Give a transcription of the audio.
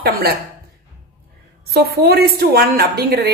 Tumbler. So 4:1 அப்படிங்கிற.